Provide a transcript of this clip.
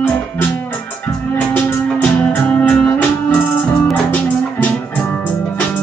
(no speech)